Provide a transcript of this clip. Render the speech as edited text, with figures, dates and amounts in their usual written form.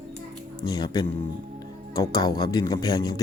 นี่ครับเป็น เก่าๆครับดินกำแพงยัง